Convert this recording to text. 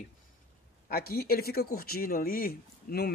Aqui ele fica curtindo ali no